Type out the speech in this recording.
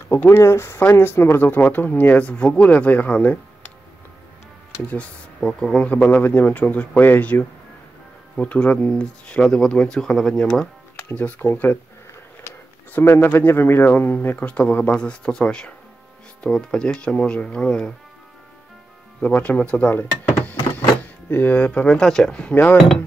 Ogólnie fajny jest ten bardzo automatu, nie jest w ogóle wyjechany. Więc jest spoko. On chyba nawet nie wiem, czy on coś pojeździł. Bo tu żadnych śladów od łańcucha nawet nie ma. Więc jest konkret. W sumie nawet nie wiem, ile on mnie kosztował, chyba ze 100 coś. 120 może, ale zobaczymy, co dalej. Pamiętacie, miałem